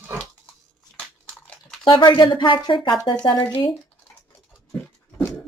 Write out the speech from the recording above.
So I've already done the pack trick, got this energy.